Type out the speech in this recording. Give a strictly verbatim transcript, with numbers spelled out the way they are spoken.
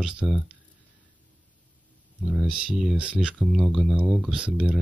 Россия слишком много налогов собирает.